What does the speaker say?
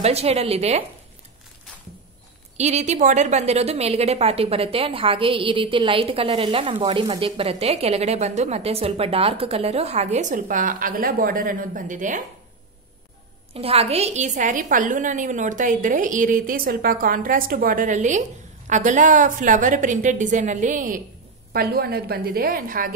Double shade ಅಲ್ಲಿ ಇದೆ. ಈ ರೀತಿ ಬಾರ್ಡರ್ ಬಂದಿರೋದು ಮೇಲ್ಗಡೆ ಪಾರ್ಟಿಗೆ ಬರುತ್ತೆ. ಅಂಡ್ ಹಾಗೆ ಈ ರೀತಿ ಲೈಟ್ ಕಲರ್ ಎಲ್ಲ ನಮ್ಮ ಬಾಡಿ ಮಧ್ಯಕ್ಕೆ ಬರುತ್ತೆ. ಕೆಳಗಡೆ ಬಂದು ಮತ್ತೆ ಸ್ವಲ್ಪ ಡಾರ್ಕ್ ಕಲರ್ ಹಾಗೆ ಸ್ವಲ್ಪ ಅಗಲ ಬಾರ್ಡರ್ ಅನ್ನೋದು ಬಂದಿದೆ. ಅಂಡ್ ಹಾಗೆ ಈ ಸ್ಯಾರಿ ಪಲ್ಲುನ ನೀವು ನೋಡ್ತಾ ಇದ್ರೆ ಈ ರೀತಿ ಸ್ವಲ್ಪ ಕಾಂಟ್ರಾಸ್ಟ್ ಬಾರ್ಡರ್ ಅಲ್ಲಿ ಅಗಲ flower printed design ಅಲ್ಲಿ ಪಲ್ಲು ಅನ್ನೋದು ಬಂದಿದೆ. ಅಂಡ್ ಹಾಗೆ.